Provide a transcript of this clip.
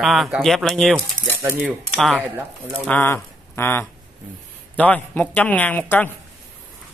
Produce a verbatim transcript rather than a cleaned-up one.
À, dẹp là nhiều. Dẹp là nhiều. À. À, à. Rồi, một trăm ngàn một cân.